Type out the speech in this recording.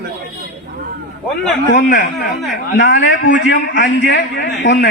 1 4051.